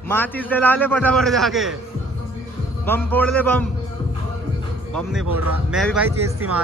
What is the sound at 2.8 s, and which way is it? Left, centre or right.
Speech, centre.